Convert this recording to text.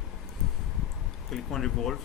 Click on revolve.